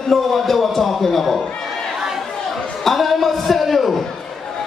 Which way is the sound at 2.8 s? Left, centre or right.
Centre.